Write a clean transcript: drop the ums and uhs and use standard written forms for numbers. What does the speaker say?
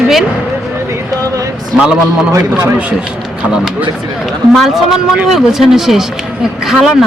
মালামাল মনে হয় গোছানো শেষ, খালা নামছে। মাল সামান মনে হয় গোছানো শেষ, খালা।